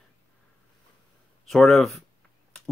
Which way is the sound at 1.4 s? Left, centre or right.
Centre.